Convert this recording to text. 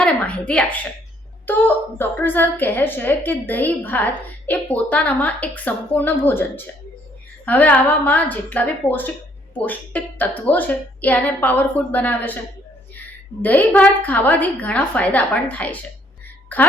માહિતી આપશે. તો ડૉક્ટર સર કહે છે કે દહીં ભાત એ પોતાનામાં એક સંપૂર્ણ ભોજન છે. હવે આવામાં જેટલા બી પૌષ્ટિક પૌષ્ટિક તત્વો છે એ આને પાવર ફૂડ બનાવે છે. દહીં ભાત ખાવાથી ઘણા ફાયદા પણ થાય છે. ખાસ.